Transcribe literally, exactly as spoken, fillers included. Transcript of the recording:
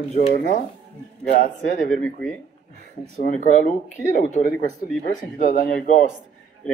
Buongiorno, grazie di avermi qui. Sono Nicola Lucchi, l'autore di questo libro, si intitola Daniel Ghost.